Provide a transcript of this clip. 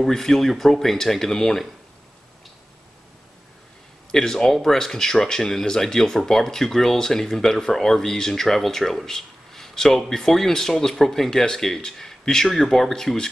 Refuel your propane tank in the morning. It is all brass construction and is ideal for barbecue grills and even better for RVs and travel trailers. So before you install this propane gas gauge, be sure your barbecue is